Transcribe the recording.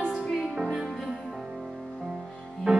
Remember.